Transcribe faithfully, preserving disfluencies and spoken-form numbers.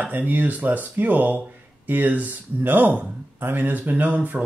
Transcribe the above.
And use less fuel is known. I mean, it's been known for